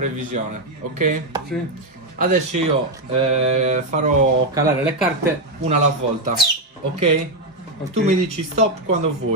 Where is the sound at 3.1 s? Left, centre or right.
Right.